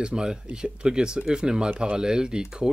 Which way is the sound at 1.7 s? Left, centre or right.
Right.